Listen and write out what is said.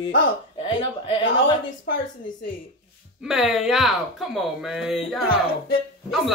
Oh, ain't nobody, the oldest person is said. Man, y'all, come on, man. Y'all. I'm